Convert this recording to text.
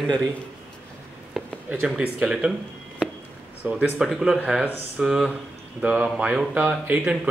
Legendary HMT skeleton. So this particular has the Miyota 8 and